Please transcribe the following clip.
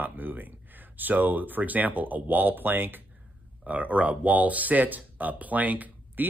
moving. So for example, a wall plank or a wall sit, a plank, these